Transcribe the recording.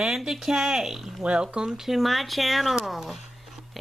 Amanda K. Welcome to my channel.